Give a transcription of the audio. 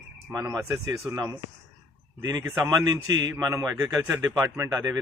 మనం అసెస్ చేస్తున్నాము. దీనికి సంబంధించి మనము అగ్రికల్చర్ డిపార్ట్మెంట్ అదే.